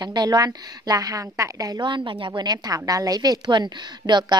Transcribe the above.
Trắng Đài Loan là hàng tại Đài Loan và nhà vườn em Thảo đã lấy về thuần được.